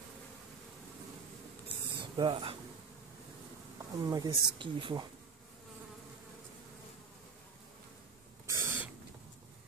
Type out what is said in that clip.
Ah, mamma che schifo.